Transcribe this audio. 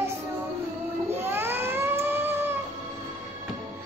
Sesungguhnya.